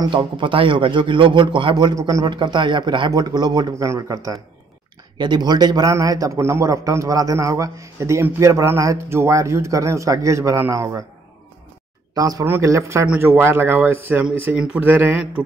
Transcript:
तो आपको पता ही होगा, जो कि लो वोल्ट को हाई वोल्ट को कन्वर्ट करता है या फिर हाई वोल्ट को लो वोल्ट में कन्वर्ट करता है। यदि वोल्टेज बढ़ाना है तो आपको number of turns बढ़ा देना होगा। यदि एम्पियर बढ़ाना है तो जो वायर यूज कर रहे हैं उसका गेज बढ़ाना होगा। ट्रांसफार्मर के लेफ्ट साइड में जो वायर लगा हुआ है इससे हम इसे इनपुट दे रहे हैं।